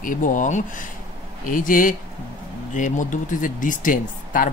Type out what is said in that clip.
এবং এই যে মধ্যবর্তী যে ডিস্টেন্স, তার।